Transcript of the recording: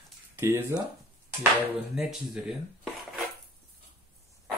Deze, die leggen we netjes erin.